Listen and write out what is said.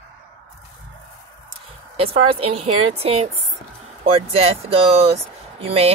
As far as inheritance or death goes, you may